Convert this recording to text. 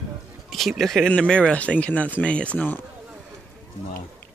You keep looking in the mirror thinking that's me. It's not. No.